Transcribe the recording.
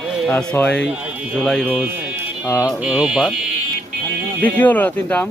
6 জুলাই রোজ রোববার। বিক্রি হলো না তিনটা আম।